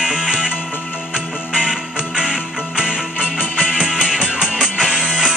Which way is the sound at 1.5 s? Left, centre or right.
Centre.